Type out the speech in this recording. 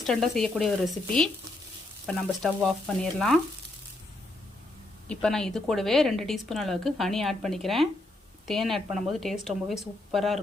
இன்ஸ்டண்ட்டாக செய்யக்கூடிய ஒரு ரெசிபி. இப்போ நம்ம ஸ்டவ் ஆஃப் பண்ணிடலாம். இப்போ நான் இது கூடவே 2 டீஸ்பூன் அளவுக்கு ஹனி ஆட் பண்ணிக்கிறேன். தேன் ஆட் பண்ணும்போது டேஸ்ட் ரொம்பவே சூப்பராக இருக்கும்.